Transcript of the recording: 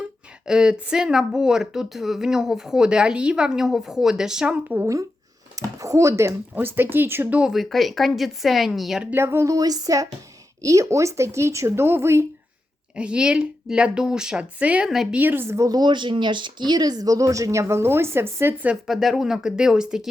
Це набор, тут в нього входить оліва, в нього входить шампунь, входить ось такий чудовий кондиціонер для волосся і ось такий чудовий гель для душа. Це набір зволоження шкіри, зволоження волосся. Все це в подарунок іде ось такий.